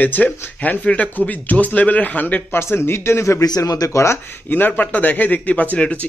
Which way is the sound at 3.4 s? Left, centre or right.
Left.